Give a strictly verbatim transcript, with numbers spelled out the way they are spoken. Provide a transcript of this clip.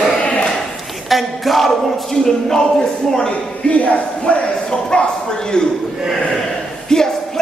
And God wants you to know this morning, he has plans to prosper you. He has plans.